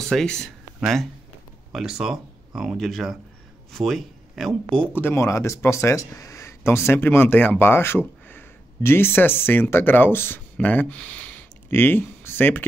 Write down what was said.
Vocês, né? Olha só aonde ele já foi. É um pouco demorado esse processo. Então sempre mantém abaixo de 60 graus, né? E sempre que